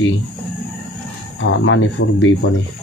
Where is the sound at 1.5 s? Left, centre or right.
Left.